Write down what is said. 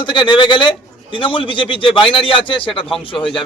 থেকে নেমে গেলে তৃণমূল বিজেপির যে বাইনারি আছে সেটা ধ্বংস হয়ে যাবে।